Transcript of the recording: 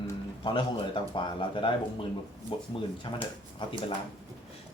ตอนเลือกหกหน่วยต่ำกว่า เราจะได้บวกหมื่นบวกหมื่นช่างมันเถอะเขาตีเป็นล้าน